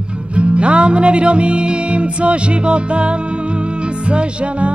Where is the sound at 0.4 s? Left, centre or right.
Right.